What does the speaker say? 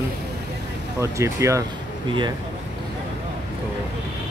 और JPR भी है। तो।